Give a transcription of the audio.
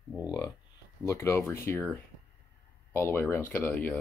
We'll look it over here all the way around. It's got a